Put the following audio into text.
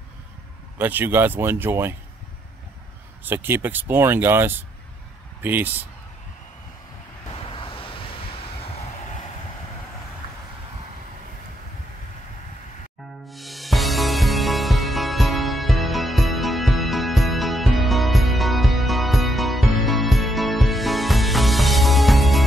that you guys will enjoy. So keep exploring, guys. Peace.